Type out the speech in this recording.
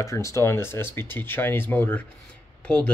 After installing this SPT Chinese motor, pulled